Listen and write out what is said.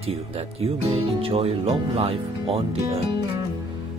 You that you may enjoy long life on the earth.